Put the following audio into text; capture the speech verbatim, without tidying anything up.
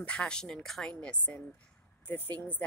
Compassion and kindness and the things that